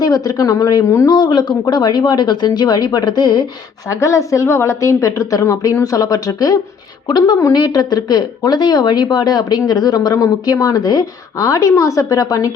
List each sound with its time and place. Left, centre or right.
0.0 s a woman's voice: left
1.1 s speech: left
3.8 s a woman's voice: left
7.1 s a woman's voice: left